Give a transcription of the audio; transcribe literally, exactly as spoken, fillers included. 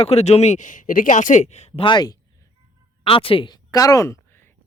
করে জমি, এটা কি আছে ভাই? আছে। কারণ।